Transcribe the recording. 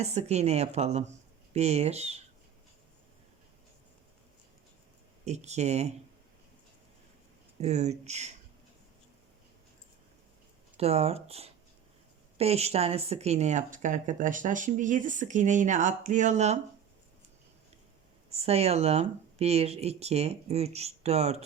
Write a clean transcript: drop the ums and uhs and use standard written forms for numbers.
Sık iğne yapalım. 1 2 3 4 5 tane sık iğne yaptık arkadaşlar. Şimdi 7 sık iğne yine atlayalım. Sayalım. 1 2 3 4.